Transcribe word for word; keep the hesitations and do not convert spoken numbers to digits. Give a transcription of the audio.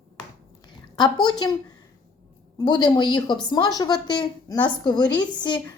А потім будемо їх обсмажувати на сковорідці.